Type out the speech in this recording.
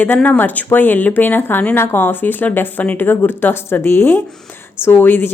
ఏదన్నా మర్చిపోయి వెళ్ళిపోయినా కానీ నాకు ఆఫీస్లో డెఫినెట్గా గుర్తొస్తుంది. సో ఇది.